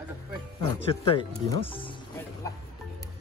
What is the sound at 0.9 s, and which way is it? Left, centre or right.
Speech, centre.